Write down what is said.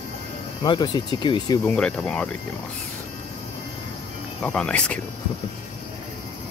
毎年地球一周分ぐらい多分歩いてます。わかんないですけど。